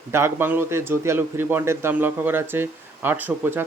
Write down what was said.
ডাক বাংলোতে জ্যোতি আলু ফ্রি বন্ডের দাম লক্ষ্য করা যাচ্ছে 875।